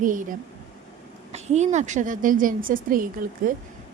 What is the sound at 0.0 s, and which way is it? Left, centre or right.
Speech, right.